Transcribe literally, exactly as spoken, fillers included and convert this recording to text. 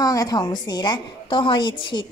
嘅同時呢，都可以切。